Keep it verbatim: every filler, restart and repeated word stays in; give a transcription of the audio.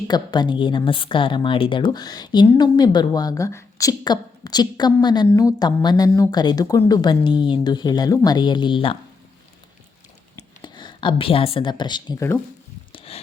ಚಿಕ್ಕಪ್ಪನಿಗೆ ನಮಸ್ಕಾರ ಮಾಡಿದಳು. ಇನ್ನೊಮ್ಮೆ ಬರುವಾಗ ಚಿಕ್ಕ ಚಿಕ್ಕಮ್ಮನನ್ನು ತಮ್ಮನನ್ನು ಕರೆದುಕೊಂಡು ಬನ್ನಿ ಎಂದು ಹೇಳಲು ಮರೆಯಲಿಲ್ಲ. ಅಭ್ಯಾಸದ ಪ್ರಶ್ನೆಗಳು.